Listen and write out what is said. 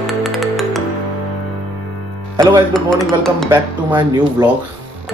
Hello guys, good morning, welcome back to my new vlog.